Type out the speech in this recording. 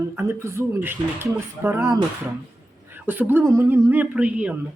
А не по зовнішнім якимось параметрам. Особливо мені неприємно.